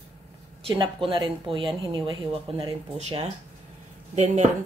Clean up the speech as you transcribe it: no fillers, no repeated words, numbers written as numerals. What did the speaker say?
Chinap ko na rin po yan. Hiniwa-hiwa ko na rin po siya. Then meron